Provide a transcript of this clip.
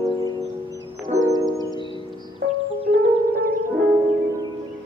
(no speech)